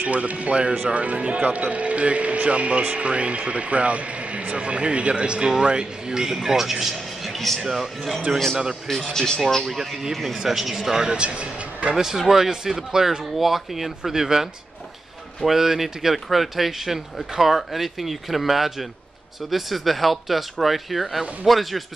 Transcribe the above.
Where the players are, and then you've got the big jumbo screen for the crowd. So from here you get a great view of the courts. So just doing another piece before we get the evening session started. And this is where you can see the players walking in for the event, whether they need to get accreditation, a car, anything you can imagine. So this is the help desk right here. And what is your